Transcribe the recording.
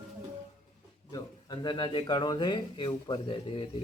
જો અંદરના જે કણો છે એ ઉપર જાય ધીરે ધીરે.